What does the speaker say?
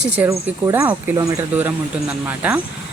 చెరువుకి కూడా 1 కిలోమీటర్ దూరం ఉంటుందన్నమాట.